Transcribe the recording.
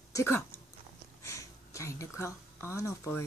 To crawl. Trying to crawl on all fours.